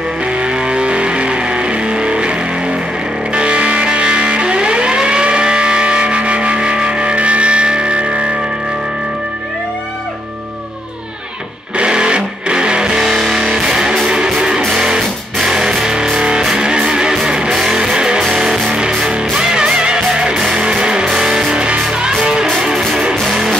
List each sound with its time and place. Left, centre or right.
0.2 s music: right
3.3 s music: right
11.7 s music: right